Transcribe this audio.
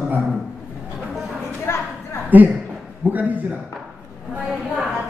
Baru. Iya, bukan hijrah.